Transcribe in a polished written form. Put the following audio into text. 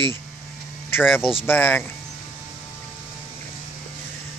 Travels back.